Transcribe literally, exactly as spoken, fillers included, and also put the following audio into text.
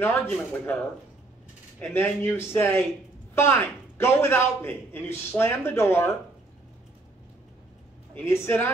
Argument with her, and then you say, fine, go without me. And you slam the door, and you sit on.